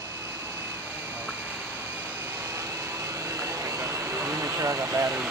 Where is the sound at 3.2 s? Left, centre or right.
Right.